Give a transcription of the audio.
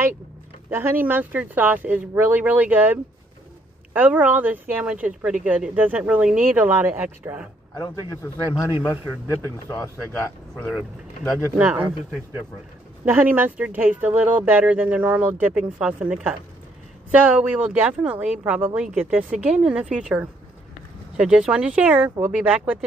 The honey mustard sauce is really, really good. Overall, this sandwich is pretty good. It doesn't really need a lot of extra. I don't think it's the same honey mustard dipping sauce they got for their nuggets. No. This tastes different. The honey mustard tastes a little better than the normal dipping sauce in the cup. So we will definitely probably get this again in the future. So just wanted to share. We'll be back with the